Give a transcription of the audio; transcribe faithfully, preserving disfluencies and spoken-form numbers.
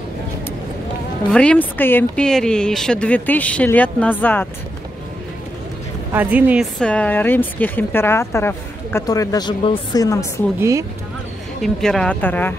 В Римской империи еще две тысячи лет назад один из римских императоров, который даже был сыном слуги императора.